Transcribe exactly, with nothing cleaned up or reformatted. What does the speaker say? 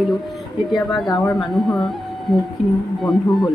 কেতিয়াবা গাঁৱৰ মানুহৰ মুখখিনিও বন্ধ হ'ল।